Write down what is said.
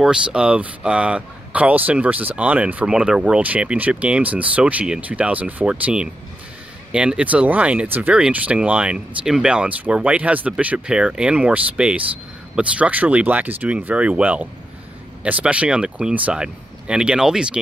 Course of Carlsen versus Anand from one of their World Championship games in Sochi in 2014. And it's a line, it's a very interesting line. It's imbalanced, where white has the bishop pair and more space, but structurally black is doing very well, especially on the queen side. And again, all these games